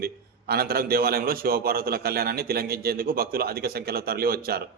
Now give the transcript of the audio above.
అనంతరం దేవాలయంలో శివపార్వతుల కళ్యాణాన్ని తిలకించేందుకు భక్తులు అధిక సంఖ్యలో తరలివచ్చారు.